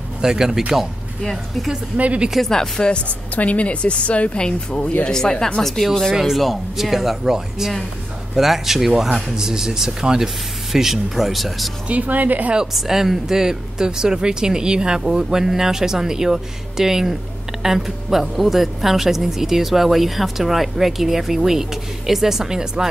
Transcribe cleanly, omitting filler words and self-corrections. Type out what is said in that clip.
They're going to be gone. Yeah, because that first 20 minutes is so painful, you're just like, that must be all there is. So long to get that right. Yeah. But actually what happens is it's a kind of fission process. Do you find it helps the sort of routine that you have, or when Now Show's on that you're doing, and well, all the panel shows and things that you do as well, where you have to write regularly every week, is there something that's like